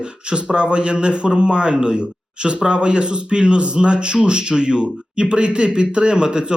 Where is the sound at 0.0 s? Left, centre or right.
Right.